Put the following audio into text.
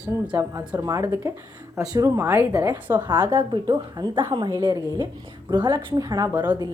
Answer ಮಾಡೋದಕ್ಕೆ ಶುರು ಮಾಡಿದ್ದಾರೆ. ಸೊ ಹಾಗಾಗಿಬಿಟ್ಟು ಅಂತಹ ಮಹಿಳೆಯರಿಗೆ ಇಲ್ಲಿ ಗೃಹಲಕ್ಷ್ಮಿ ಹಣ ಬರೋದಿಲ್ಲ.